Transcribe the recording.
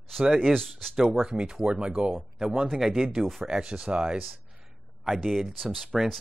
So that is still working me toward my goal. Now, one thing I did do for exercise, I did some sprints.